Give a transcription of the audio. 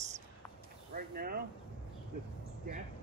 Right now, the deck.